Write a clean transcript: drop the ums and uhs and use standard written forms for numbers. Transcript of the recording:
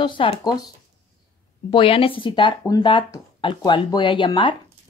Dos arcos voy a necesitar un dato al cual voy a llamar.